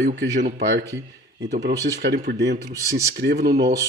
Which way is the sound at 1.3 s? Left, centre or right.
Right.